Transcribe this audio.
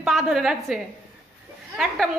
পা ধরে রাখছে একটা।